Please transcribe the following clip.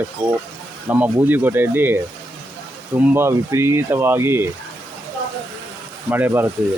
ನಮ್ಮ ಬೂದಿಕೋಟೆಯಲ್ಲಿ ತುಂಬ ವಿಪರೀತವಾಗಿ ಮಳೆ ಬರುತ್ತಿದೆ.